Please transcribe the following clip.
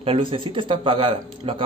La lucecita está apagada, lo acabo.